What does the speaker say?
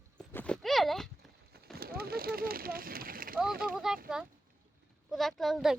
Böyle. Oldu köpekler. Oldu budaklar. Budakları da.